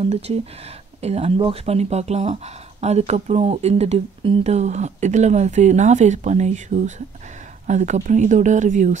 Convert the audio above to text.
வந்துச்சு. இதை அன்பாக்ஸ் பண்ணி பார்க்கலாம். அதுக்கப்புறம் இந்த இதில் வந்து நான் ஃபேஸ் பண்ண இஷ்யூஸ், அதுக்கப்புறம் இதோட ரிவ்யூஸ்.